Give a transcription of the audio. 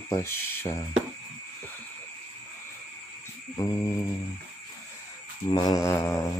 Pa siya. Mga.